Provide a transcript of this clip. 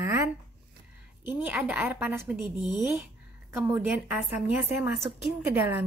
Ini ada air panas mendidih, kemudian asamnya saya masukin ke dalam.